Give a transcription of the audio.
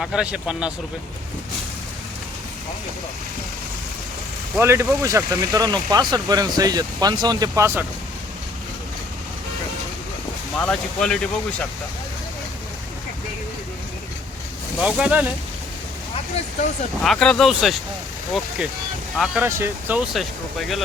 1150 रुपये. क्वालिटी बघू शकता मित्रांनो, 65 पर्यंत साईज आहेत, 55 ते 65. मालाची क्वालिटी बघू शकता. भाव काय झाले? 1164. 1164. ओके, 1164 रुपये गेलं.